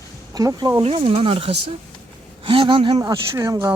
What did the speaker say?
Knopla oluyor mu lan arkası? He lan, hem açıyor hem.